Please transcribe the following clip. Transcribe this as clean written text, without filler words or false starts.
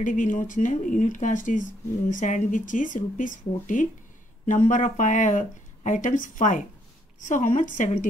Already we know, children, unit cost is sandwich is rupees 14, number of items 5. So how much? 70.